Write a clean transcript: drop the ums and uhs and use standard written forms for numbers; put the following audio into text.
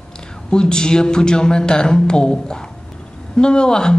O dia podia aumentar um pouco. No meu armário.